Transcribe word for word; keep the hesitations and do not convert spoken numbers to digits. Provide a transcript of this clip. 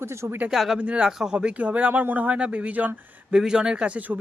করছে ছবিটাকে আগামী দিনে রাখা হবে কি হবে না। আমার মনে হয় না বেবিজন বেবিজনের কাছে ছবি।